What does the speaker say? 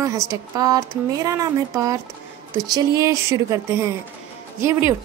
#Parth। मेरा नाम है पार्थ। तो चलिए शुरू करते हैं। ये वीडियो।